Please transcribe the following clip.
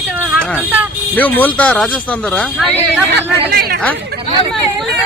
ಹಾಡ್ಕಂತ. ನೀವು ಮೂಲತಃ ರಾಜಸ್ಥಾನದವರ?